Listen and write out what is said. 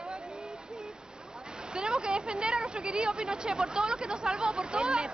Tenemos que defender a nuestro querido Pinochet por todo lo que nos salvó, por toda.